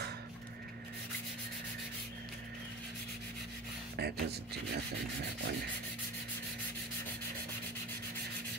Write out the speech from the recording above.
That doesn't do nothing, that one.